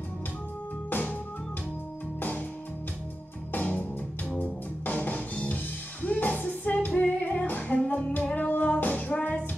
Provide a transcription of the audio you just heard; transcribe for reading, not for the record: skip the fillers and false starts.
Mississippi in the middle of a dry.